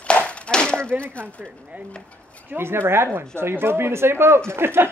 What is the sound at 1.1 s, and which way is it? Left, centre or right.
Speech, left.